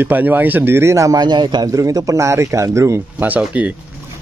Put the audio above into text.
Di Banyuwangi sendiri namanya gandrung itu penari gandrung, Mas Oki.